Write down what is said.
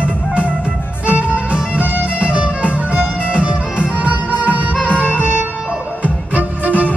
(no speech)